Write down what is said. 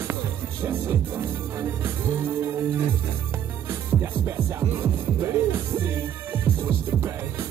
Chest it. Now spaz out. Bay, C, switch the bay.